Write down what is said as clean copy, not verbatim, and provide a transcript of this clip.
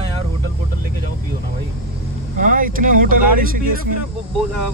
यार होटल वोटल लेके जाओ, पियो ना भाई। हाँ इतने होटल है ऋषिकेश में।